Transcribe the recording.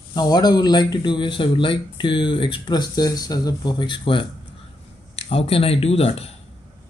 Now what I would like to do is I would like to express this as a perfect square. How can I do that?